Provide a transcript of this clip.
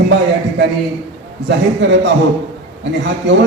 या ठिकाणी जाहीर करत आहोत आणि हा केवळ.